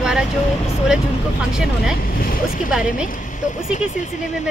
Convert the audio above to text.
द्वारा जो 16 जून को फंक्शन होना है उसके बारे में, तो उसी के सिलसिले में मैं।